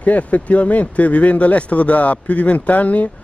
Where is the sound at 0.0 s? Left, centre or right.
Left.